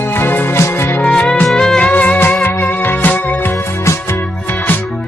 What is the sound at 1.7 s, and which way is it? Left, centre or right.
Music, left.